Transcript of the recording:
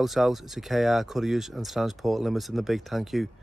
Shout out to KR Couriers and Transport Limited and a big thank you.